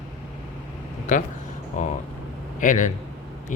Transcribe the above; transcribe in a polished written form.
그러니까 n은.